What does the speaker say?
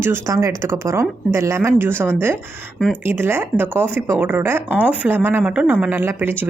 Juice தாங்க எடுத்துக்க போகிறோம். இந்த லெமன் ஜூஸை வந்து இதில் இந்த காஃபி பவுடரோட ஆஃப் லெமனை மட்டும் நம்ம நல்லா பிழிச்சு.